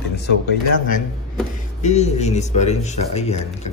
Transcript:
So, kailangan ililinis pa rin siya. Ayan.